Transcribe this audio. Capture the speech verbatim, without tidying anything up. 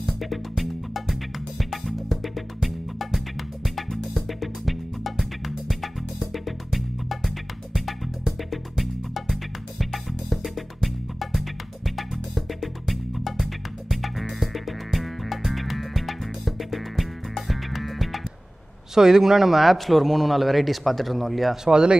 So இதுக்கு முன்னாடி நம்ம ஆப்ஸில் ஒரு மூணு நாலு வெரைட்டிஸ் பார்த்துட்டு இருந்தோம் இல்லையா? ஸோ அதில்